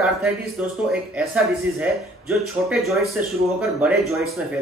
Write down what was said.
Arthritis दोस्तों एक ऐसा डिसीज है जो छोटे जॉइंट्स से शुरू होकर बड़े जॉइंट्स में फैलता।